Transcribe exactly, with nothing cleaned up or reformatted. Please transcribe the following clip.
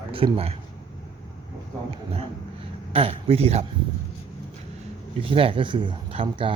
ขึ้นมานะอ่ะวิธีทำวิธีแรกก็คือทำการ